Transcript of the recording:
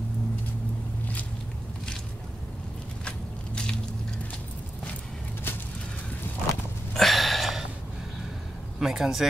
Me cansé.